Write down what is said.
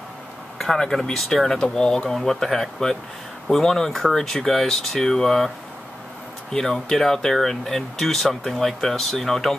Kind of going to be staring at the wall going, what the heck? But we want to encourage you guys to, you know, get out there and do something like this. You know, don't